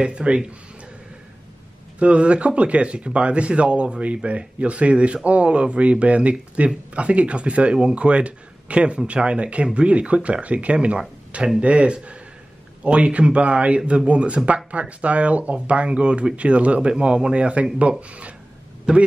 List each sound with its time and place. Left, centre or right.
0.0 s speech: right
2.0 s speech: right